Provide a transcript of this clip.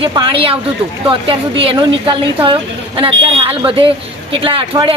જે પાણી આવતું હતું તો અત્યાર સુધી એનો નિકાલ નહીં થયો અને અત્યારે હાલ બધે કેટલા અઠવાડિયા.